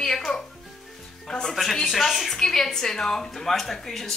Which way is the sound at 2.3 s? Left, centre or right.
Centre.